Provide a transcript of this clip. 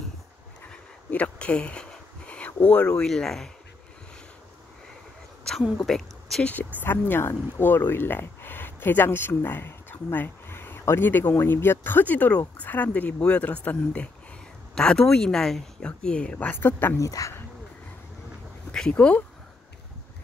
이렇게 5월 5일 날 1973년 5월 5일 날 개장식 날 정말 어린이대공원이 미어 터지도록 사람들이 모여들었었는데 나도 이날 여기에 왔었답니다. 그리고.